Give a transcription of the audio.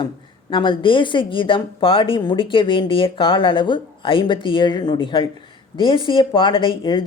நமது தேசிய கீதம் பாடி முடிக்க வேண்டிய கால அளவு 57 நொடிகள். தேசிய பாடலை.